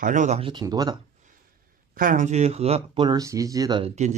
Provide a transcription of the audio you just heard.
含肉的还是挺多的，看上去和波轮洗衣机的电机。